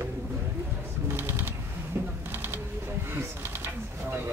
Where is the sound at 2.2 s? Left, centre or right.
Right.